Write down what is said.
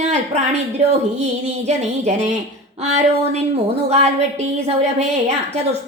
പ്രാണിദ്രോഹി നീച നീചനെ ആരോ നിൻ മൂന്നുകാൽ വെട്ടി സൗരഭേയ.